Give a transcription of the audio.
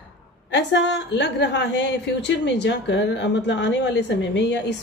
ऐसा लग रहा है फ्यूचर में जाकर, मतलब आने वाले समय में या इस